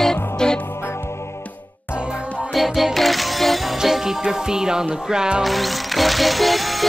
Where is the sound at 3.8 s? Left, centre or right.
Centre.